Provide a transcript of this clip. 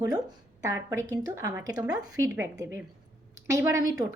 হলো, তারপরে কিন্তু আমাকে তোমরা ফিডব্যাক দেবে। এইবার আমি টোটকা।